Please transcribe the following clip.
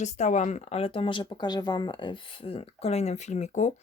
Korzystałam, ale to może pokażę Wam w kolejnym filmiku.